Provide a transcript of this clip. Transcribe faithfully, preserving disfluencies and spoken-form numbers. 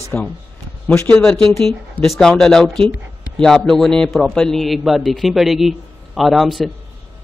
Discount. मुश्किल working थी discount allowed की, या आप लोगों ने प्रॉपरली एक बार देखनी पड़ेगी आराम से।